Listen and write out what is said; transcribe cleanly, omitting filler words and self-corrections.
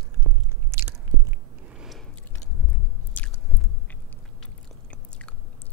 (no speech)